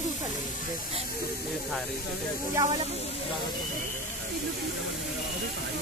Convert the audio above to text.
ये खा रही।